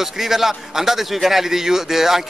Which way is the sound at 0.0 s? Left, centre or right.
Centre.